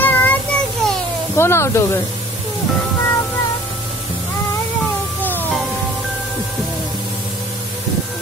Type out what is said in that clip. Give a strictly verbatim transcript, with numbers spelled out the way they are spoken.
कौन आउट हो गए?